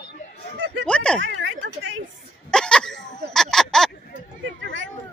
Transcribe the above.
What the? Right in the face. Kicked her right in the